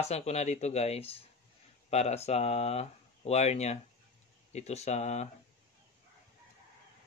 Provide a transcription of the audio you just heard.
Ko na dito guys para sa wire niya dito sa.